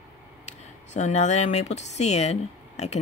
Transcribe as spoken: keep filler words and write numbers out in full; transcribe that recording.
So now that I'm able to see it, I can